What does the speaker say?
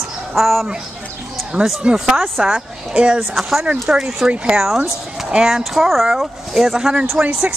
Mufasa is 133 pounds, and Toro is 126